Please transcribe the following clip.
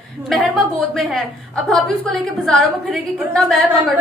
मेहरमा गोद में है, अब भाभी उसको लेके बाजारों में फिरेगी, कितना मैं पकड़।